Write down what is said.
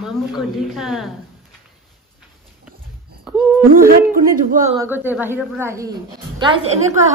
মামুকো দেখা। মোৰ হাত কোনে ধুব আগতে বাহিৰৰ পৰা আহি? গাইজ, এনেকুৱা।